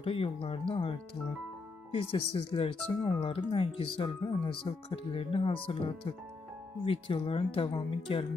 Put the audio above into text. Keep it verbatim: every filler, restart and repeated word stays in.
Yollarını ayırdılar. Biz de sizler için onların en güzel ve en özel karelerini hazırladık. Bu videoların devamı gelmesi.